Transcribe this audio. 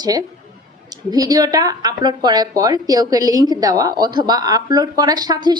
ভিডিওটা আপলোড করার পর কেউকে লিংক দেওয়া অথবা আপলোড করার সাথে।